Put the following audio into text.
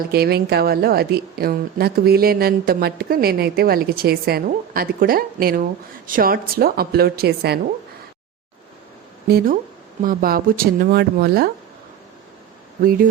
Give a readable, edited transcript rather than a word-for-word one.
వాళ్ళకి ఏమేం కావాలో అది నాకు వీలైనంత మట్టుకు నేనైతే వాళ్ళకి చేశాను. అది కూడా నేను షార్ట్స్లో అప్లోడ్ చేశాను. నేను మా బాబు చిన్నవాడు మూల వీడియో.